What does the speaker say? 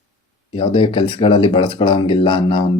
ಯಾವುದೇ ಕೆಲಸಗಳಲ್ಲಿ ಬಳಸ್ಕೊಳ್ಳೋಂಗಿಲ್ಲ ಅನ್ನೋ ಒಂದು.